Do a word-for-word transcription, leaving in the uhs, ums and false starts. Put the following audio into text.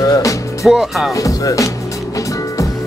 What? How?